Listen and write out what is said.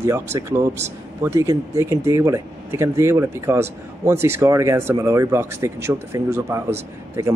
The opposite clubs, but they can deal with it. They can deal with it because once they score against them at Ibrox, they can shove the fingers up at us. They can.